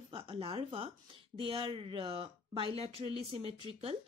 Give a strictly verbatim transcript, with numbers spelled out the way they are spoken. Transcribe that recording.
Larva, they are uh, bilaterally symmetrical.